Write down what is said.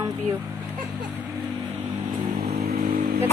View.